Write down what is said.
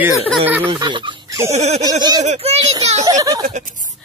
Get it. Let me see. It's $30.